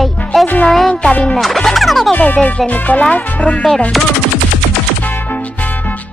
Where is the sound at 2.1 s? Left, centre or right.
Left.